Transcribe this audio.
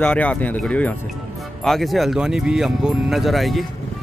नज़ारे आते हैं दगड़ियों यहाँ से। आगे से हल्द्वानी भी हमको नज़र आएगी।